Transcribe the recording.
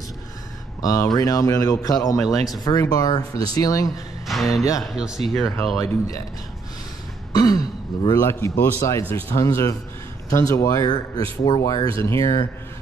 Right now I'm gonna go cut all my lengths of furring bar for the ceiling, and yeah, you'll see here how I do that. We're lucky, both sides, there's tons of wire. There's 4 wires in here.